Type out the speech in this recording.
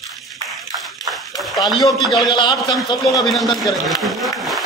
तालियों की गड़गड़ाहट से हम सब लोग अभिनंदन करेंगे।